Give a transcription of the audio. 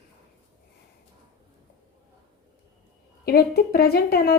ఈ వ్యక్తి ప్రజెంట్.